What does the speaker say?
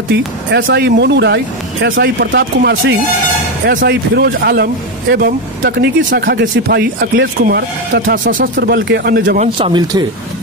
SI Monu Rai, SI Pratap Kumar Singh, SI Firoz Alam एवं तकनीकी शाखा के सिपाही अखिलेश कुमार तथा सशस्त्र बल के अन्य जवान शामिल थे।